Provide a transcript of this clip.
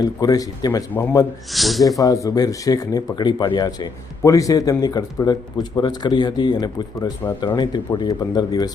કુરેશી તેમજ મોહમ્મદ હુઝેફા ઝુબેર શેખને પકડી પાડ્યા છે. પોલીસે તેમની કડક પૂછપરછ કરી હતી અને પૂછપરછમાં ત્રણેય ત્રિપુટીએ 15 દિવસ.